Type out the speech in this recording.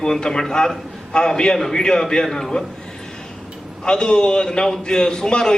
ಅಂತ ಮಾಡಿದ ಆ ಅಭಿಯಾನ, ವಿಡಿಯೋ ಅಭಿಯಾನ ಅಲ್ವಾ ಅದು. ನಾವು ಸುಮಾರು.